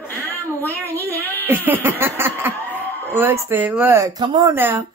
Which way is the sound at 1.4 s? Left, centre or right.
Centre.